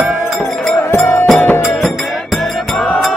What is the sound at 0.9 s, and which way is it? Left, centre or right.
Music, left.